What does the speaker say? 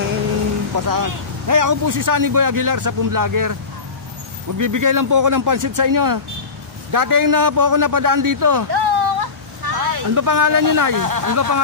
Pasahan. Hey, ako po si Sunny Boy Aguilar sa Pum Vlogger. Magbibigay lang po ako ng pansit sa inyo. Dati na po ako napadaan dito. Hello! Ano ba pangalan niyo, Nay? Ano ba pangalan?